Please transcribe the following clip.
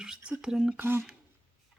Cytrynka.